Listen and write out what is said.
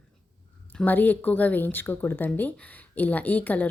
మరీ ఎక్కువగా వేయించుకోకూడదండి. ఇలా ఈ కలర్.